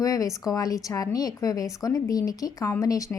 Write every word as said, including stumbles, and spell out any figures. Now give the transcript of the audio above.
ఎక్కువే వేసుకోవాలి ఈ చారుని. ఎక్కువ వేసుకొని దీనికి కాంబినేషన్.